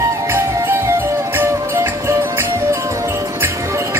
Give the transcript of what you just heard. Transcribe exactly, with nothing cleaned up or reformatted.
(no speech)